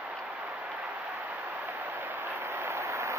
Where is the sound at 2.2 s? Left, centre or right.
Right.